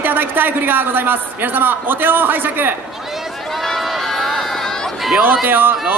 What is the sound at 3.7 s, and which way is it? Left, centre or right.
Run, centre.